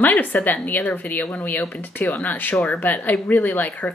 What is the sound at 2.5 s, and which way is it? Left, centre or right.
Speech, centre.